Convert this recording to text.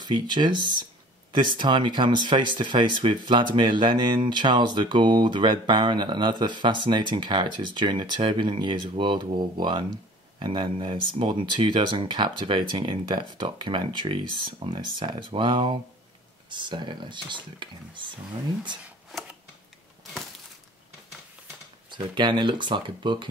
Features. This time he comes face to face with Vladimir Lenin, Charles de Gaulle, the Red Baron, and other fascinating characters during the turbulent years of World War I. And then there's more than two dozen captivating in-depth documentaries on this set as well. So let's just look inside. So again, it looks like a book.